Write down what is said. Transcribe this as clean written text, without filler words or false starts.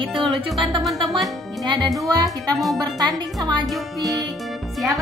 Itu lucu kan teman-teman? Ini ada dua, kita mau bertanding sama Ajupi. Siap?